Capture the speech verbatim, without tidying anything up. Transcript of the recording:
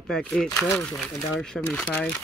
Back eight, so that was like a dollar seventy-five.